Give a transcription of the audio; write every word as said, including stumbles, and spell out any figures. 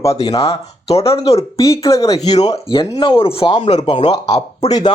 பார்த்தீங்கன்னா தொடர்ந்து ஒரு பீக்கில் இருக்கிற ஹீரோ என்ன ஒரு ஃபார்மில் இருப்பாங்களோ அப்படி தான்.